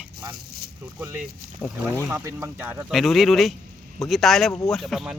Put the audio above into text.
มันสูตรคนเล โอ้โห แต่วันนี้มาเป็นบางจ่า ไหนดูดิดูดิเมื่อกี้ตายแล้วปะปวน จะประมาณ